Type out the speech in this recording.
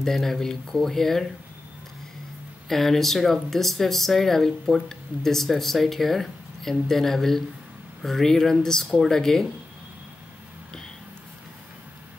Then I will go here, and instead of this website I will put this website here, and then I will rerun this code again.